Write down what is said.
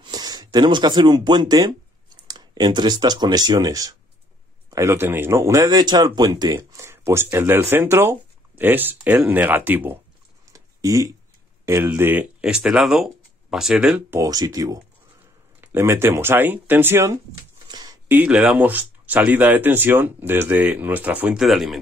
Tenemos que hacer un puente entre estas conexiones. Ahí lo tenéis, ¿no? Una vez hecha el puente, pues el del centro es el negativo y el de este lado va a ser el positivo. Le metemos ahí tensión y le damos salida de tensión desde nuestra fuente de alimentación.